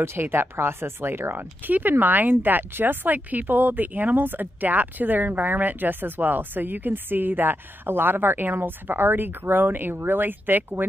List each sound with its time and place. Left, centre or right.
0.0 s speech: right